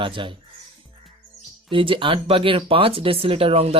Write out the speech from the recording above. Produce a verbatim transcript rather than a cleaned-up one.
যায়। এই যে আট ভাগের পাঁচ ডেসিলিটার রং।